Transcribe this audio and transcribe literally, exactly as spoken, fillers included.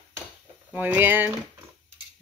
Muy bien.